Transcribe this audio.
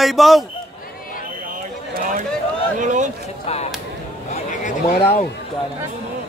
14. Rồi, mưa luôn. Không mưa đâu. Trời.